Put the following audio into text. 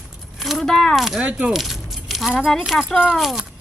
গুরুদা, এই তো। তাড়াতাড়ি কাটো।